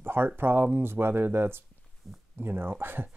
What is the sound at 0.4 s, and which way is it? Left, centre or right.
Speech, right.